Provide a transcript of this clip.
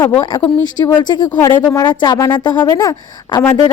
খাবো। এখন মিষ্টি বলছে কি ঘরে তোমার আর চা বানাতে হবে না, আমাদের।